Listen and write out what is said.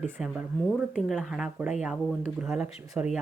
December 3 ತಿಂಗಳ ಹಣ ಕೂಡ ಯಾವ ಒಂದು ಗೃಹಲಕ್ಷ್ಮಿ, ಸಾರಿ.